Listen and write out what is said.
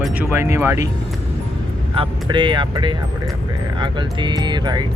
બચુભાઈની વાડી. આપણે આગળથી રાઈટ.